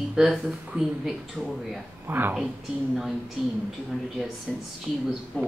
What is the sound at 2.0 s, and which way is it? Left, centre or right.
Speech, right.